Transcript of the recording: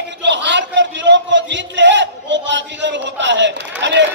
जो हार कर दिलों को जीत ले वो बाजीगर होता है। आणि।